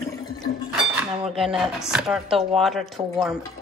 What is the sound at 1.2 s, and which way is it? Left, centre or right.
Speech, centre.